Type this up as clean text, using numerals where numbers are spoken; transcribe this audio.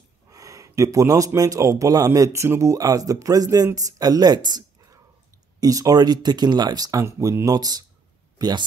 The pronouncement of Bola Ahmed Tinubu as the president-elect is already taking lives and will not be accepted.